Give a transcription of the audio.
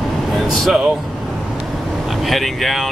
And so I'm heading down.